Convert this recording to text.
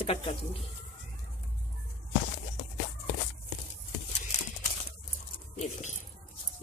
Cut कर दूंगी। ये देखिए।